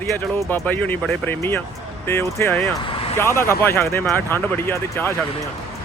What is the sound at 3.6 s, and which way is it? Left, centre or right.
Speech, centre.